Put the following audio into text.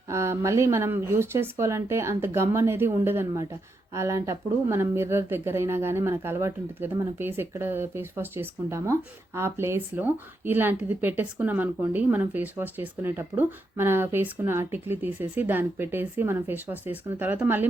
మళ్ళీ మనం యూజ్ చేసుకోవాలంటే అంత గమ్ అనేది ఉండదన్నమాట. అలాంటప్పుడు మనం మిర్రర్ దగ్గరైనా కానీ మనకు అలవాటు ఉంటుంది కదా, మనం ఫేస్ ఎక్కడ ఫేస్ వాష్ చేసుకుంటామో ఆ ప్లేస్లో ఇలాంటిది పెట్టేసుకున్నాం అనుకోండి, మనం ఫేస్ వాష్ చేసుకునేటప్పుడు మన ఫేస్కున్న ఆ టిక్లీ తీసేసి దానికి పెట్టేసి మనం ఫేస్ వాష్ చేసుకున్న తర్వాత మళ్ళీ.